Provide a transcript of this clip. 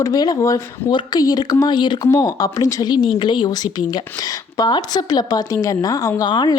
ஒருவேளை ஒர்க்கு இருக்குமோ அப்படின்னு சொல்லி நீங்களே யோசிப்பீங்க. வாட்ஸ்அப்பில் பார்த்தீங்கன்னா அவங்க ஆன்லைன்.